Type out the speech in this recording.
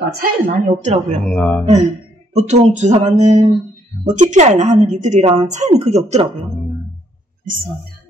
차이는 많이 없더라고요. 네. 보통 주사 맞는 뭐 TPI나 하는 이들이랑 차이는 크게 없더라고요. 그렇습니다.